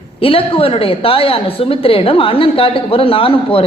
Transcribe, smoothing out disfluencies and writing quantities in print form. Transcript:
இலக்குவனுடைய தாயான சுமித்ரையிடம் அண்ணன் காட்டுக்கு போற, நானும் போறேன்.